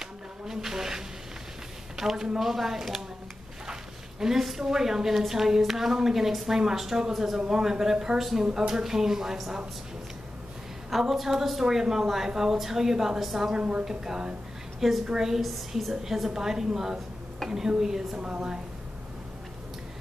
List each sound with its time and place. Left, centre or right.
0.0 s a sound: centre
2.0 s a woman's voice: centre
4.2 s a woman's voice: centre
10.9 s a woman's voice: centre
13.6 s a woman's voice: right
13.8 s a woman's voice: centre